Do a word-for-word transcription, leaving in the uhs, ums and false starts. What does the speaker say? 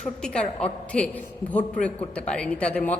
সত্যিকার অর্থে ভোট প্রয়োগ করতে পারেনি, তাদের মত।